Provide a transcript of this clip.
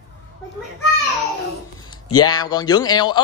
Già còn dưỡng eo.